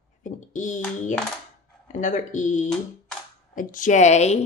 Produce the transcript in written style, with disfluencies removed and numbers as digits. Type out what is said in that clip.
An E, another E, a J.